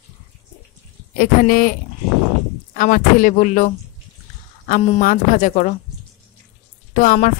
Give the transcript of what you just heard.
এখানে আমার ছেলে বলল, আম্মু মাছ ভাজা করো। তো আমার